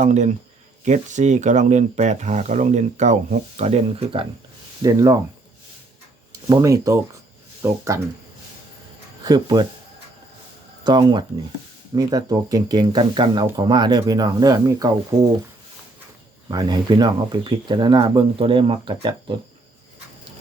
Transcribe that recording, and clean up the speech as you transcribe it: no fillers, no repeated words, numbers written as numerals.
องเด่น 74ก็ลองเด่น 85ก็ลองเด่น 96ก็เด่นคือกัน เด่นร่อง บ่มีโตกัน คือเปิด ต่องวดนี่มีแต่ตัวเก่งๆกันๆเอาเข้ามาเด้อพี่น้องเด้อมีเก้าคู่ มาให้พี่น้องเอาไปพิจารณาเบิ่งตัวใดมักกะจัดตัว